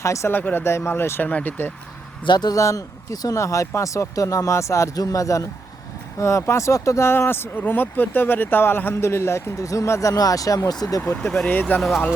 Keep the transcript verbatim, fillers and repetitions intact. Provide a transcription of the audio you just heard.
ফায়সালা করে দেয় মালয়েশিয়ার মাটিতে, যত যান কিছু না হয় পাঁচ ওয়াক্ত নামাজ আর জুম্মা যান, পাঁচ ওয়াক্ত নামাজ রুমত পড়তে পারি তাও আলহামদুলিল্লাহ, কিন্তু জুম্মা যেন আসা মসজিদে পড়তে পারি, এই যেন আল্লাহ।